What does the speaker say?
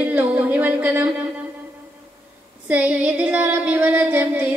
اللوح والقلم سيد العرب والعجم.